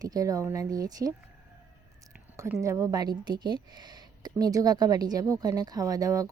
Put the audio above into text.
দিকে রওনা দিয়েছি। এখন যাব বাড়ির দিকে, মেজো কাকা বাড়ি যাব, ওখানে খাওয়া দাওয়া।